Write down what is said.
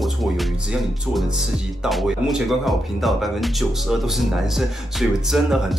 绰绰有余，只要你做的刺激到位。目前观看我频道的92%都是男生，所以我真的很。